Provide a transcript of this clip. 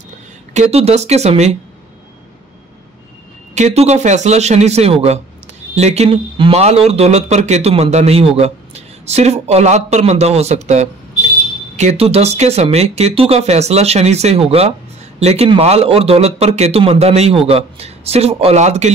केतु 10 के समय केतु का फैसला शनि से होगा, लेकिन माल और दौलत पर केतु मंदा नहीं होगा, सिर्फ औलाद पर मंदा हो सकता है। केतु 10 के समय केतु का फैसला शनि से होगा, लेकिन माल और दौलत पर केतु मंदा नहीं होगा, सिर्फ औलाद के।